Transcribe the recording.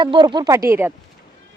भरपूर फाटी येतात.